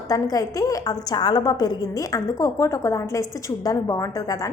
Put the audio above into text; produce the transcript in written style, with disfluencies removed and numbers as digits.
మొత్తానికైతే అవి చాలా బాగా పెరిగింది. అందుకు ఒక్కోటి ఒక దాంట్లో వేస్తే చూడ్డానికి బాగుంటుంది కదా అని.